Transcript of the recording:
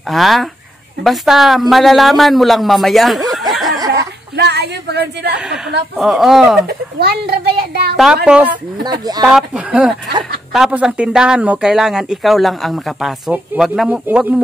Ha? Basta malalaman mo lang mamaya. Na, ayun pag sila. Pagkulapos. Oo. One rabaya daw. Tapos ang tindahan mo, kailangan ikaw lang ang makapasok. Wag mo.